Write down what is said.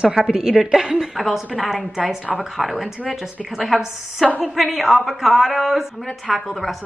So happy to eat it again. I've also been adding diced avocado into it just because I have so many avocados. I'm gonna tackle the rest of